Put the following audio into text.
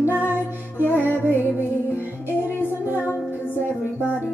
Night, yeah, baby, it isn't hell, 'cause everybody.